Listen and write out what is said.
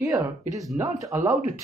Here it is not allowed.